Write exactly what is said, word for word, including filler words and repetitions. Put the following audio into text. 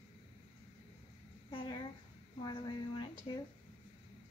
Better, more the way we want it to.